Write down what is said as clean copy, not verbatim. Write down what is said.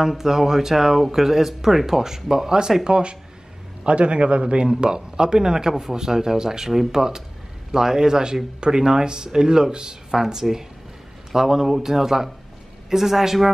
The whole hotel, because it's pretty posh. But I say posh, I don't think I've ever been, well, I've been in a couple of 4-star hotels actually, but like it is actually pretty nice. It looks fancy. Like when I walked in, I was like, is this actually where